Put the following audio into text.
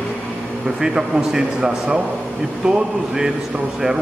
Foi feita a conscientização e todos eles trouxeram.